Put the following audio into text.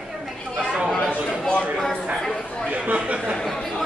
Make the left, first and second floor.